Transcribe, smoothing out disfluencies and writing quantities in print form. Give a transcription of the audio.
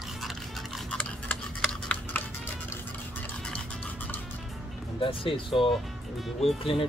And that's it. So with the wheel cleaner.